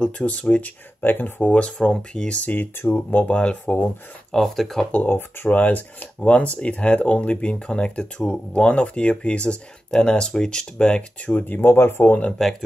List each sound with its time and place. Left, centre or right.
0.0 s speech: left
1.5 s speech: centre
2.9 s speech: left
4.3 s speech: centre
4.9 s speech: left
11.6 s speech: left
12.3 s speech: centre